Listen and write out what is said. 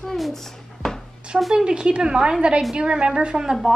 Something to keep in mind that I do remember from the box.